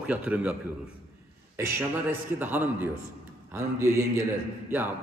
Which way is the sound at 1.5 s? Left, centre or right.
Centre.